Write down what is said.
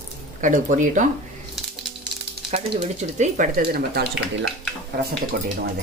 கடுகு பொரியட்டும். கடுகு வெடிச்சுடுத்து இப்போ அடுத்தது நம்ம தாளிச்சு கொட்டிடலாம். ரசத்தை கொட்டிடுவோம். இது.